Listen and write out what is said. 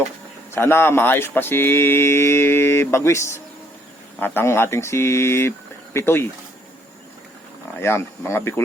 Sana maayos pa si Bagwis at ang ating si Pitoy. Ayan, mga Bicol.